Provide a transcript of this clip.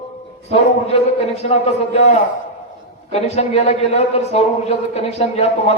सौर ऊर्जेचं कनेक्शन आता सध्या कनेक्शन घ्यायला गेलं तर सौर ऊर्जेचं कनेक्शन घ्या तुम्हाला.